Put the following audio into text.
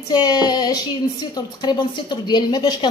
شي نص لتر تقريبا، نص لتر ديال الماء باش.